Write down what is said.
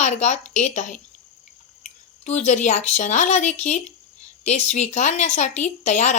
मार्गात येत आहे. तू जर या क्षणाला देखील ते स्वीकारण्यासाठी तयार.